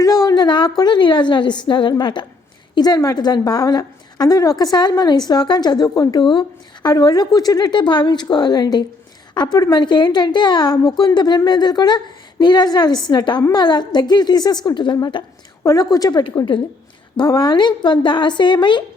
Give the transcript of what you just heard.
ఉన్న నాకు కూడా నీరాజనాలు ఇస్తున్నారు అనమాట. ఇదనమాట దాని భావన. అందుకని ఒక్కసారి మనం ఈ శ్లోకాన్ని చదువుకుంటూ ఆవిడ ఒళ్ళో కూర్చున్నట్టే భావించుకోవాలండి. అప్పుడు మనకి ఏంటంటే ఆ ముకుంద బ్రహ్మేంద్రులు కూడా నీరాజనాలు ఇస్తున్నట్టు అమ్మ అలా దగ్గరికి తీసేసుకుంటుంది అనమాట, ఒళ్ళో కూర్చోపెట్టుకుంటుంది. భవానీ త్వం దాసేమై.